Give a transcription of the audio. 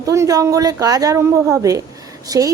নতুন জঙ্গলে কাজ আরম্ভ হবে সেই।